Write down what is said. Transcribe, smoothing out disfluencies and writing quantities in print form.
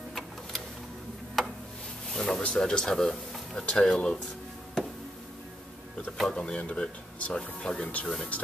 And obviously I just have a tail with a plug on the end of it, so I can plug into an extension.